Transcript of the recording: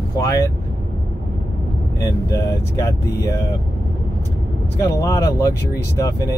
Quiet, and it's got a lot of luxury stuff in it.